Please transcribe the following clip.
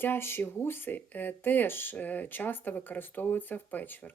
Тяжчі гуси теж часто використовуються в печворк.